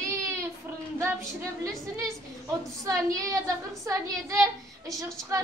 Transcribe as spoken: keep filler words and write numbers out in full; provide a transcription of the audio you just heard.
Fırında pişirebilirsiniz. otuz saniye ya da kırk saniyede ışık çıkar.